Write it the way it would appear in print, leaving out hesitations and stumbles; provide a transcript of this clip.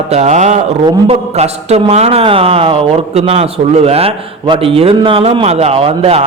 பார்த்தா ரொம்ப கஷ்டமான ஒர்க்குன்னு தான் நான் சொல்லுவேன். பட் இருந்தாலும் அதை வந்து.